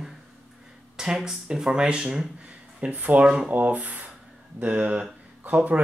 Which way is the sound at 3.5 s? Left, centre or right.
Right.